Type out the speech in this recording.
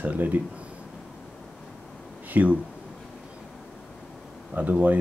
Let it heal. Otherwise,